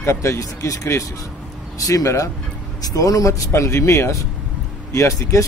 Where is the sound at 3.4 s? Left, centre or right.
Left.